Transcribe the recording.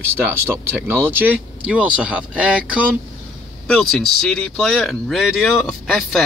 Start-stop technology. You also have aircon, built-in CD player and radio of FM.